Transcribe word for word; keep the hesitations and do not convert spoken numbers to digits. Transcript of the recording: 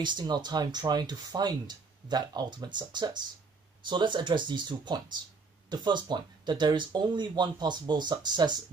Wasting our time trying to find that ultimate success. So let's address these two points. The first point, that there is only one possible success.